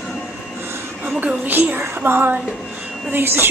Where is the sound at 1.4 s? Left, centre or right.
Right.